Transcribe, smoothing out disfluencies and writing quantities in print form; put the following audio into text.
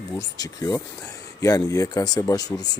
Burs çıkıyor. Yani YKS başvurusu.